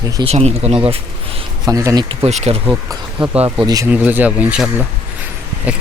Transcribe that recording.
দেখি সামনে কোনোবার পানি টানি একটু পরিষ্কার হোক বা পজিশন বুঝে যাবো ইনশাল্লাহ।